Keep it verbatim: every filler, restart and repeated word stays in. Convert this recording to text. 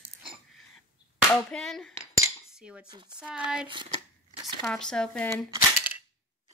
Open. See what's inside. This pops open.